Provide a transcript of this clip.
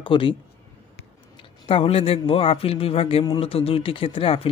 করি, তাহলে দেখব আপিল বিভাগে মূলত দুইটি ক্ষেত্রে আপিল।